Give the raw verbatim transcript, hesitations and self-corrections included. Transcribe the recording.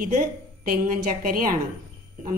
ഇത് തെങ്ങും ചക്കരയാണ്.